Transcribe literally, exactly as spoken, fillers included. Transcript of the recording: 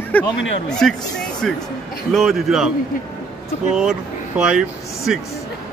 How many are we? Six, six. लो जी जनाब, four, five, six.